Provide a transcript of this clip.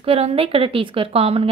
Square ఉంది, ఇక్కడ tea square కామన్గా.